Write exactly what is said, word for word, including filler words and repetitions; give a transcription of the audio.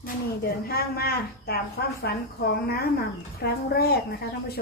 มานี่เดินทางมาตามความฝันของน้าหม่ำครั้งแรกนะคะท่านผู้ชม